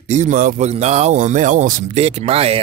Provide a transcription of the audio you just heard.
These motherfuckers, nah, I want, man, I want some dick in my ass.